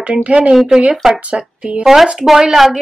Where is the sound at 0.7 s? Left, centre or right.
Right.